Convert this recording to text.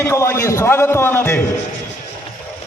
ಸ್ವಾಗತವನ್ನು.